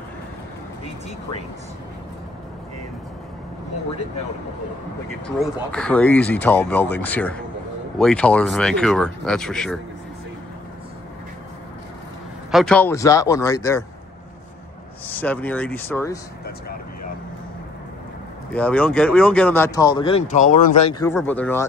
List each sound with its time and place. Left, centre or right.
5.2 s speech: centre
12.4 s speech: centre
15.0 s speech: centre
16.4 s vehicle: left
18.5 s speech: centre
21.0 s speech: centre